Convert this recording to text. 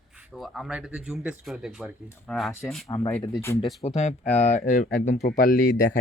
তো আমরা এটাতে জুম টেস্ট করে দেখবো আর কি। আপনারা আসেন, আমরা এটাতে জুম টেস্ট প্রথমে একদম প্রপারলি দেখাই।